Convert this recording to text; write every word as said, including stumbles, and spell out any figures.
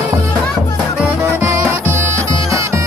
(no speech)